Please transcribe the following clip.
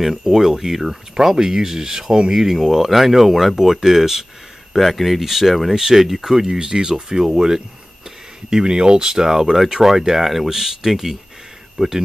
An oil heater. It probably uses home heating oil. And I know when I bought this back in '87, they said you could use diesel fuel with it, even the old style, but I tried that and it was stinky. But the